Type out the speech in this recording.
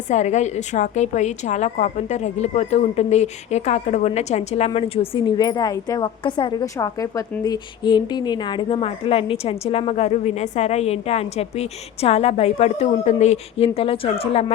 ఒక్కసారిగా షాక్ అయిపోయి చాలా కోపంతో రగిలిపోతూ ఉంటుంది. ఇక అక్కడ ఉన్న చంచలమ్మను చూసి నివేద అయితే ఒక్కసారిగా షాక్ అయిపోతుంది. ఏంటి నేను ఆడిన మాటలన్నీ చంచలమ్మ గారు వినేశారా ఏంటా అని చెప్పి చాలా భయపడుతూ ఉంటుంది. ఇంతలో చంచలమ్మ.